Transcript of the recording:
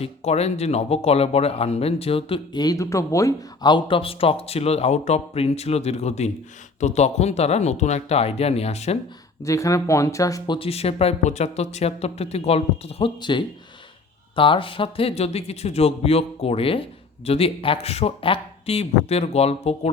ঠিক করেন যে নবকলেবরে আনবেন, যেহেতু এই দুটো বই out of stock ছিল, out of print ছিল দীর্ঘদিন। তো তখন তারা নতুন একটা আইডিয়া নিয়ে আসেন যেখানে 50 25-এ প্রায় 75-76টি গল্প তো হচ্ছেই, তার সাথে যদি কিছু যোগ বিয়োগ করে যদি 101টি ভূতের গল্প করে।